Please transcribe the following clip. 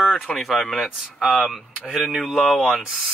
25 minutes. I hit a new low on